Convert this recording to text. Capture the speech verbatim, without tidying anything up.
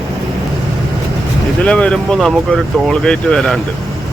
ഇതിലെ വരുമ്പോൾ നമുക്കൊരു ടോൾ ഗേറ്റ് വരാണ്ട്.